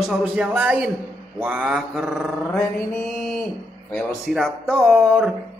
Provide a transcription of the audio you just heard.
Dinosaurus yang lain. Wah, keren ini. Velociraptor.